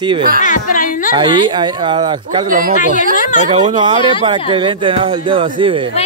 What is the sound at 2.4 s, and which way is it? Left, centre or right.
Speech, right.